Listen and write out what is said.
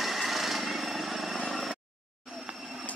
(no speech)